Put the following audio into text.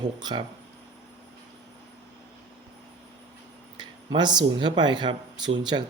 6 ครับ มัด0เข้าไปครับ0จาก